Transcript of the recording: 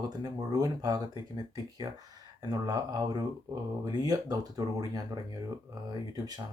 ലോകത്തിന്റെ മുഴുവൻ ഭാഗത്തേക്കും എത്തിക്കുക എന്നുള്ള ആ ഒരു വലിയ ദൗത്യത്തോടു കൂടി ഞാൻ തുടങ്ങിയൊരു യൂട്യൂബ് ചാനൽ.